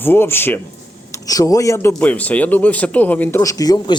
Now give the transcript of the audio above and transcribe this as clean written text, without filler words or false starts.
В общем, чого я добився? Я добився того, він трошки ёмкость.